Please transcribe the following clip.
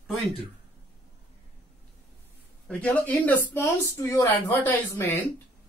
20। কি হলো? In response to your advertisement.